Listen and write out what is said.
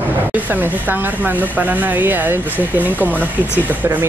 Ellos también se están armando para Navidad, entonces tienen como unos kitsitos, pero miren.